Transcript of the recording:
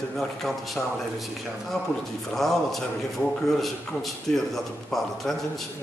Welke kant de samenleving zich gaat. Apolitiek verhaal, want ze hebben geen voorkeuren. Ze constateren dat er bepaalde trends in